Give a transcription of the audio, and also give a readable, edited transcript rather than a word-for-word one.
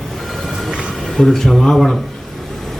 ഒരു ക്ഷമാപണം.